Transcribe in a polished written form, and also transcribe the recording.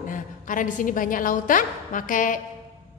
Nah, karena di sini banyak lautan, maka